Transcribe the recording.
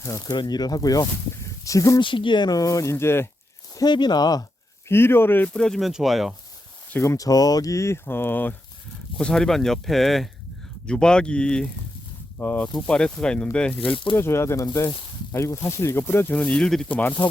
그런 일을 하고요. 지금 시기에는 이제 탭이나 비료를 뿌려주면 좋아요. 지금 저기 고사리밭 옆에 유박이 두 팔레트가 있는데 이걸 뿌려줘야 되는데, 아이고 사실 이거 뿌려주는 일들이 또 많다.